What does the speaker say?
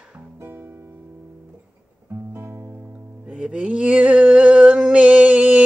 Baby, you and me.